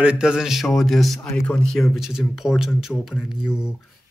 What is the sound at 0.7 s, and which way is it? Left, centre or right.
Speech, centre.